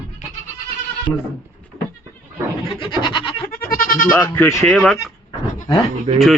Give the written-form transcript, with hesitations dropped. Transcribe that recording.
Bak köşeye bak. He?